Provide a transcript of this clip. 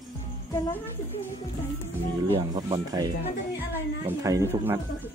750แค่นี้คุณใส่ มีเรื่องครับบอลไทย มันจะมีอะไรนะ บอลไทยนี่ทุกนัด